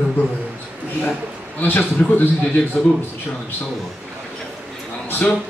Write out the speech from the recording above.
Бывает. Да. Она часто приходит, извините, я текст забыл, просто вчера написал его. Все?